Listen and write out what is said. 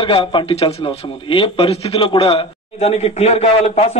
గా పాటించాల్సిన అవసరం ఉంది. ఏ పరిస్థితిలో కూడా దానికి క్లియర్ గా వాళ్ళకి పాస్.